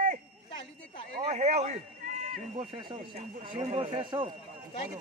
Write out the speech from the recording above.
Oh, he hui. Symbol face o, symbol face o.